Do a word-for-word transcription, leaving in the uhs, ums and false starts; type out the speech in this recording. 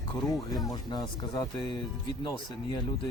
Круги, можна сказати, відносин. Є люди.